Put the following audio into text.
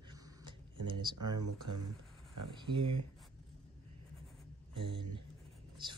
And then his arm will come out here, and his